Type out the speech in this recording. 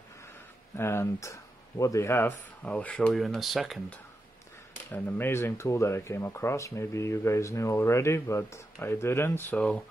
And what they have, I'll show you in a second. An amazing tool that I came across. Maybe you guys knew already, but I didn't, so.